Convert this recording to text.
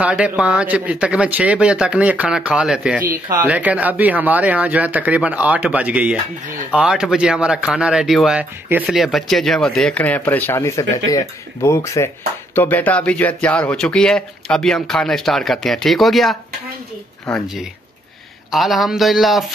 5:30 तकरीबन 6 बजे तक नहीं ये खाना खा लेते हैं, लेकिन अभी हमारे यहाँ जो है तकरीबन 8 बज गई है। 8 बजे हमारा खाना रेडी हुआ है, इसलिए बच्चे जो है वो देख रहे हैं, परेशानी से बैठे हैं भूख से। तो बेटा अभी जो है तैयार हो चुकी है, अभी हम खाना स्टार्ट करते हैं। ठीक हो गया? हाँ जी। हाँ जी, अल्हम्दुलिल्लाह।